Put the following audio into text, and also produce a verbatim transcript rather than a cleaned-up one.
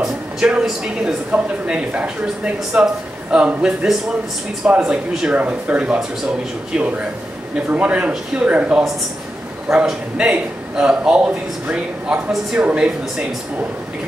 Generally speaking, there's a couple different manufacturers that make the stuff. Um, with this one, the sweet spot is like usually around like thirty bucks or so each a kilogram. And if you're wondering how much a kilogram costs, or how much it can make, uh, all of these green octopuses here were made from the same spool. It can